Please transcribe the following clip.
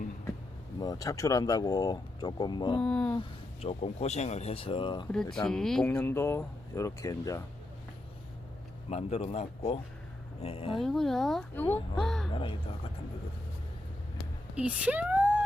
뭐 착출한다고 조금 뭐 조금 고생을 해서 그렇지. 일단 복륜도 이렇게 이제 만들어 놨고. 예. 아이고야. 이거? 나랑 다 같은 거거든. 이 실물.